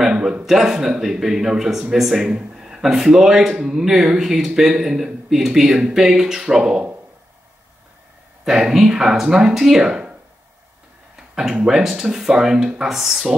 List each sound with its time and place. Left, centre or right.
0.0 s a man's voice: centre
8.5 s a man's voice: centre
11.1 s a man's voice: centre